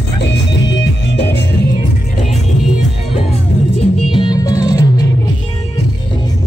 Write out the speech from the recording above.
(no speech)